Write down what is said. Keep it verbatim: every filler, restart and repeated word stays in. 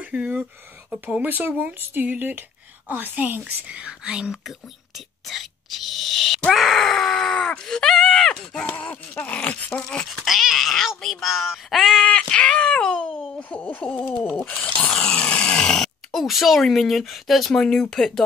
Here, I promise I won't steal it. Oh, thanks. I'm going to touch it. Ah! Ah! Ah! Ah! Help me, Mom. Ah! Ow! Oh, sorry, Minion. That's my new pet.